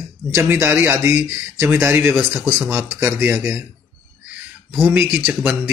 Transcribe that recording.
जमींदारी आदि जमींदारी व्यवस्था को समाप्त कर दिया गया। भूमि की चकबंदी।